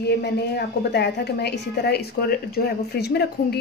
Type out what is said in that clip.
ये मैंने आपको बताया था कि मैं इसी तरह इसको जो है वो फ्रिज में रखूँगी।